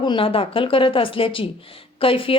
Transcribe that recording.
गुन्हा दाखल करत असल्याची कैफियत.